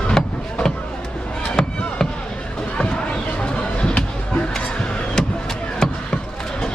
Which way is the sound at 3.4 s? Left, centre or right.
Left.